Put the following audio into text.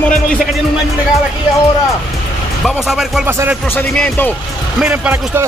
Moreno dice que tiene un año ilegal aquí ahora. Vamos a ver cuál va a ser el procedimiento. Miren, para que ustedes